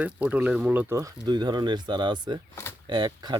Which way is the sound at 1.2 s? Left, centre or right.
Right.